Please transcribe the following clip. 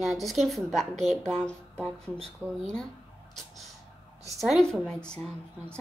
I just came from back from school, you know? Just studying for my exams. My